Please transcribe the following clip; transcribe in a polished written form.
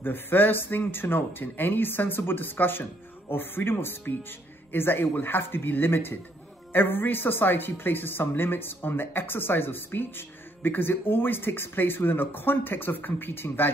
The first thing to note in any sensible discussion of freedom of speech is that it will have to be limited. Every society places some limits on the exercise of speech because it always takes place within a context of competing values.